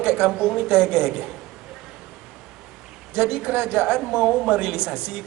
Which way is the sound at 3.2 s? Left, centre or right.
Right.